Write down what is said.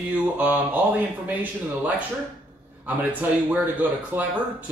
You all the information in the lecture. I'm going to tell you where to go to Clever to